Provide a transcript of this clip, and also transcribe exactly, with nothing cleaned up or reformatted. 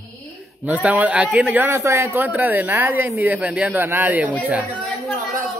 No estamos aquí, yo no estoy en contra de nadie ni defendiendo a nadie, mucha.